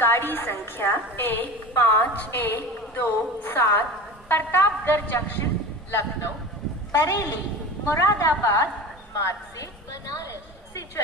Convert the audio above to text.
गाड़ी संख्या 15127 प्रतापगढ़ जंक्शन लखनऊ बरेली मुरादाबाद मार्ग से बनारस से।